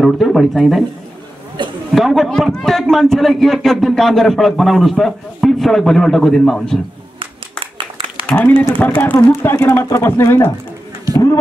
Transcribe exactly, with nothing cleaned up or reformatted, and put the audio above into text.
करोड त्यो बढी चाहिँदैन। गाउँको प्रत्येक मान्छेलाई एक एक दिन काम गरेर सडक बनाउनुहोस् त, पिच सडक भोलिपल्टको दिनमा हुन्छ। हामीले त्यो सरकारको मुख ताकेर मात्र बस्ने होइन। पूर्व।